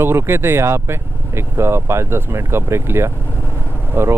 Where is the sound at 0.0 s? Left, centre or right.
Right.